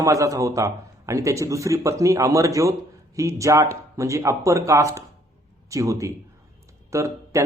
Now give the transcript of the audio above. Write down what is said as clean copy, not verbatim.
समाजाचा होता आणि त्याची दुसरी पत्नी अमरज्योत ही जाट म्हणजे अप्पर कास्टची होती. तर.